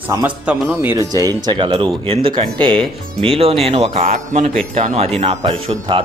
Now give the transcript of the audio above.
సమస్తమును మీరు జయించగలరు. ఎందుకంటే మీలో నేను ఒక ఆత్మను పెట్టాను, అది నా పరిశుద్ధాత్మ.